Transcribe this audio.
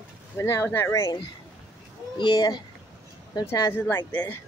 But now it's not raining. Yeah, sometimes it's like that.